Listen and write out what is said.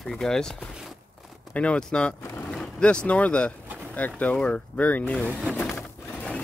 For you guys. I know it's not this nor the Ecto are very new.